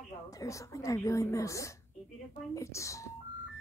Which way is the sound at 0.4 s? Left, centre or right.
Centre.